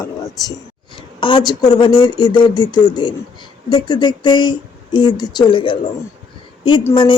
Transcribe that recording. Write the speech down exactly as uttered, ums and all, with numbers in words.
ভালো আছি। আজ কোরবানির ঈদের দ্বিতীয় দিন। দেখতে দেখতেই ঈদ চলে গেল। ঈদ মানে।